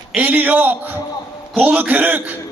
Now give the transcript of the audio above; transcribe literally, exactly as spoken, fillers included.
Eli yok, kolu kırık.